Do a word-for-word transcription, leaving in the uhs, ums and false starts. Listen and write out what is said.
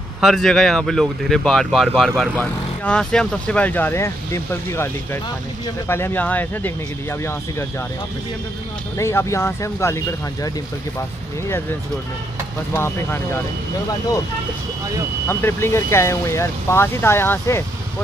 हर जगह यहाँ पे लोग देख रहे बाढ़ बाढ़ बाढ़ बाढ़ बाढ़। यहाँ से हम सबसे पहले जा रहे हैं डिम्पल की गार्लिक ब्रेड खाने। पहले हम यहाँ आए थे देखने के लिए, अब यहाँ से घर जा रहे हैं वापस। नहीं, अब यहाँ से हम गार्लिक ब्रेड खाने जा रहे हैं डिम्पल के पास, यही रेजिडेंसी रोड में, बस वहाँ पे खाने जा रहे हैं। चलो बैठो, हम ट्रिपलिंग करके आए हुए हैं यार, पास ही था यहाँ से। और।